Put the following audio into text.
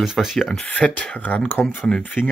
Alles, was hier an Fett rankommt von den Fingern.